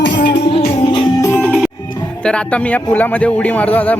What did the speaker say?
तर आता मी या पुलामध्ये उडी मारतो आता.